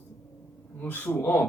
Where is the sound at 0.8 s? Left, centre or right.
Left.